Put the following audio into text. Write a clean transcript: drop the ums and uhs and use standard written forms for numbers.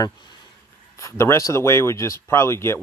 The rest of the way would just probably get